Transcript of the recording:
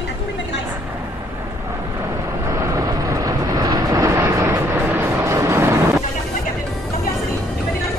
And moving very nice. Captain, come here, city. Very nice.